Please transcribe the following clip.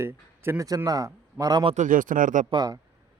చిన్న చిన్న మరమ్మతులు చేస్తున్నారు తప్ప.